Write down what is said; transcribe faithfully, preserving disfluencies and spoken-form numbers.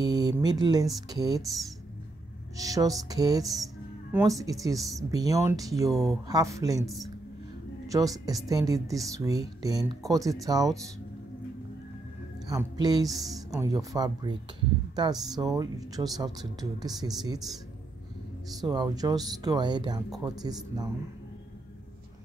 Middle length skirts, short skirts. Once it is beyond your half length, just extend it this way, then cut it out and place on your fabric. That's all you just have to do. This is it. So I'll just go ahead and cut it now.